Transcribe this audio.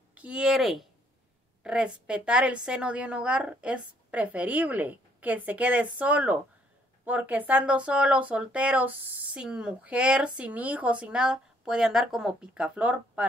Quiere respetar el seno de un hogar, es preferible que se quede solo, porque estando solo, soltero, sin mujer, sin hijos, sin nada, puede andar como picaflor.